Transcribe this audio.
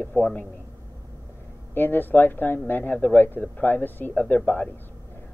Deforming me. In this lifetime, men have the right to the privacy of their bodies.